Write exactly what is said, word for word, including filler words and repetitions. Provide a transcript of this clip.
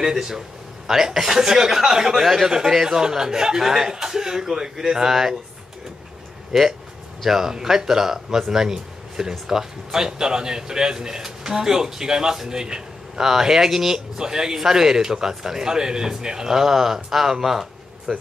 レでしょ。あれ？違うか。これはちょっとグレーゾーンなんで。はい。ごめん、グレーゾーン。はい。え、じゃあ帰ったらまず何するんですか？帰ったらね、とりあえずね、服を着替えます、脱いで。ああ、部屋着に。そう、部屋着に。サルエルとかですかね。サルエルですね。あのあーあー、まあ。そうです。